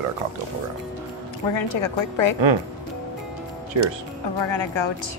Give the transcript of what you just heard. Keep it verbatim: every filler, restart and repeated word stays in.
Our cocktail program. We're going to take a quick break. Mm. Cheers. And we're going to go to.